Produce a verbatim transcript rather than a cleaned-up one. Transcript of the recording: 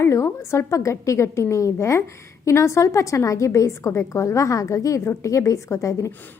ಕಾಳು ಸ್ವಲ್ಪ ಗಟ್ಟಿ ಗಟ್ಟಿನೇ ಇದೆ, ಇನ್ನೊಂದು ಸ್ವಲ್ಪ ಚೆನ್ನಾಗಿ ಬೇಯಿಸ್ಕೋಬೇಕು ಅಲ್ವಾ, ಹಾಗಾಗಿ ಇದರೊಟ್ಟಿಗೆ ಬೇಯಿಸ್ಕೊತಾ ಇದ್ದೀನಿ.